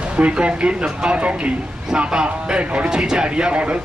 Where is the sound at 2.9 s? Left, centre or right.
Centre.